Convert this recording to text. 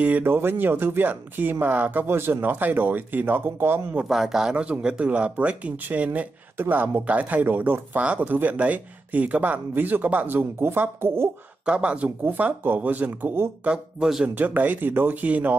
Thì đối với nhiều thư viện, khi mà các version nó thay đổi thì nó cũng có một vài cái nó dùng cái từ là breaking change ấy, tức là một cái thay đổi đột phá của thư viện đấy. Thì các bạn, ví dụ các bạn dùng cú pháp cũ, các bạn dùng cú pháp của version cũ, các version trước đấy thì đôi khi nó.